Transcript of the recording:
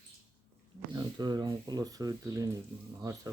আমি তো এরকম কোনো ছবি তুলিনি হোয়াটসঅ্যাপ।